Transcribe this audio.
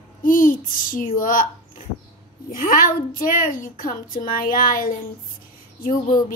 Eat you up. How dare you come to my islands? You will be